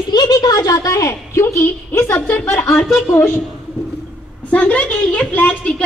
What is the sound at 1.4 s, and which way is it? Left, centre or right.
Speech, left.